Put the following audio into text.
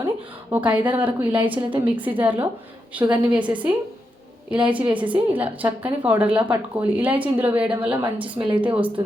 ఒక 5-6 వరకు ఇలాచీలు అయితే మిక్సీ జార్లో షుగర్ని వేసేసి ఇలాచీ వేసేసి ఇలా చక్కని పౌడర్లా పట్టుకోవాలి. ఇలాచీ ఇందులో వేయడం వల్ల మంచి స్మెల్ అయితే వస్తుంది.